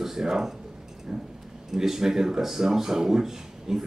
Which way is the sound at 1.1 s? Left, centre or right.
Centre.